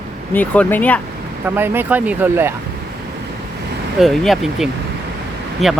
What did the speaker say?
มีคนไหมเนี่ยทำไมไม่ค่อยมีคนเลยอ่ะ เออ เงียบจริง ๆ เงียบ